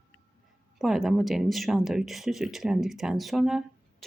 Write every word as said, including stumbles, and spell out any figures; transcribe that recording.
Bu arada modelimiz şu anda ütüsüz, ütülendikten sonra.